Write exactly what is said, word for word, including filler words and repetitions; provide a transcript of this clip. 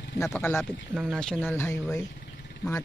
Napakalapit po ng National Highway. Mga